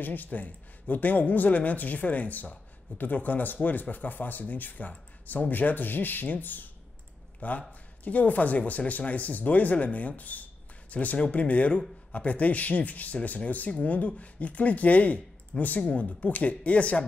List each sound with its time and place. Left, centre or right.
0.0 s speech: left